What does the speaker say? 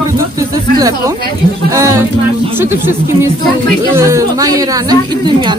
Produkty ze sklepu. Przede wszystkim jest to majeranek i tymianek.